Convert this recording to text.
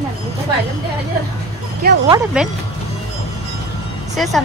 क्या, what happened? Say something.